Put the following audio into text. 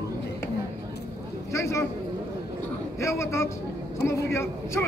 Jai Hind, sir. Dewa tak, sama.